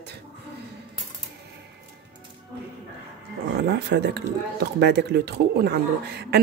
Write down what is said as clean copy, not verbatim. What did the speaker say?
Voilà، في هذاك الثقب، هذاك le trou، ونعمرو.